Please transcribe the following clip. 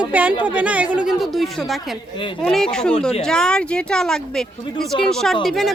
Pant হবে না, এগুলো কিন্তু 200। দেখেন অনেক সুন্দর, যার যেটা লাগবে স্ক্রিনশট দিবেন।